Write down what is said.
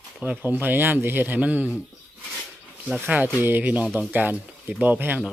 เพราะผมพยายามสิเฮ็ดให้มันราคาที่พี่น้องต้องการสิบ่แพงดอก